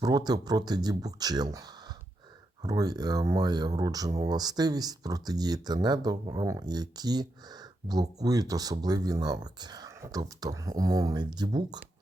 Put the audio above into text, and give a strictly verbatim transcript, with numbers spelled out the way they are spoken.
Спротив проти дібукчел. Герой е, має вроджену властивість протидіяти недугам, які блокують особливі навики. Тобто умовний дібук.